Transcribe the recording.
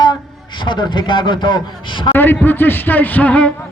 সদর থেকে আগত সরকারি প্রচেষ্টায় সহ।